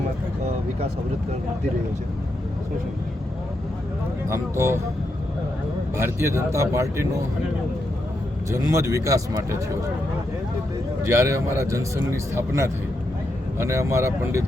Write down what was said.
વિકાસ અવરોધ વધી રહ્યો છે, શું છે? આમ તો ભારતીય જનતા પાર્ટીનો જન્મ જ વિકાસ માટે થયો છે. જ્યારે અમારા જનસંઘની સ્થાપના થઈ અને અમારા પંડિત